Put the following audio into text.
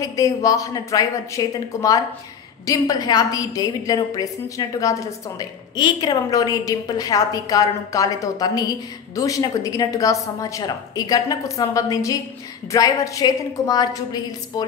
హెగ్డే వాహన డ్రైవర్ చేతన్ కుమార్, డింపుల్ హయాతి డేవిడ్లను ప్రశ్నించినట్టుగా తెలుస్తోంది. ఈ క్రమంలోనే డింపుల్ హయాతి కారును కాలితో తన్ని దూషణకు దిగినట్టుగా సమాచారం. ఈ ఘటనకు సంబంధించి డ్రైవర్ చేతన్ కుమార్ జూబ్లీహిల్స్.